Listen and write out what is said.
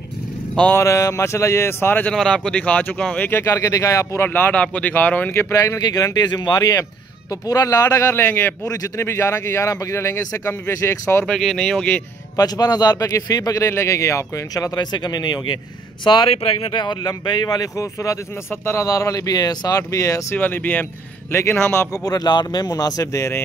और माशाल्लाह ये सारे जानवर आपको दिखा चुका हूँ, एक एक करके दिखाया, पूरा लाट आपको दिखा रहा हूँ। इनकी प्रेगनेंट की गारंटी जिम्मेवारी है, तो पूरा लाट अगर लेंगे, पूरी जितनी भी 11 की 11 बकरियाँ लेंगे, इससे कमी पेशी 100 रुपये की नहीं होगी। 55,000 रुपये की फ़ी बकरी लगेगी आपको इंशाअल्लाह ताला, इससे कमी नहीं होगी। सारी प्रेगनेंट है और लंबाई वाली खूबसूरत, इसमें 70,000 वाली भी है, 60 भी है, 80 वाली भी है, लेकिन हम आपको पूरे लाट में मुनासिब दे रहे हैं।